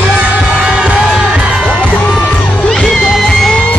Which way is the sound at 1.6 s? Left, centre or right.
Centre.